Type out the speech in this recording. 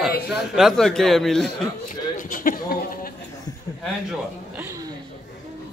That's okay, Emily. Okay. So, Angela.